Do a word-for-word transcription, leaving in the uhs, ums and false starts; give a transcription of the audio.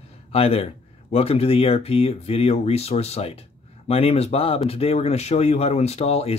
Hi there. Welcome to the E R P Video Resource Site. My name is Bob, and today we're going to show you how to install a